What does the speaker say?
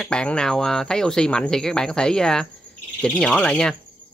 Các bạn nào thấy oxy mạnh thì các bạn có thể chỉnh nhỏ lại nha.